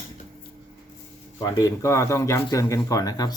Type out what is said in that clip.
ก่อนอื่นก็ต้องย้ำเตือนกันก่อนนะครับ